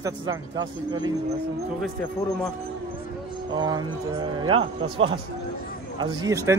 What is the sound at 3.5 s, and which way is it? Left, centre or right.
Speech, centre.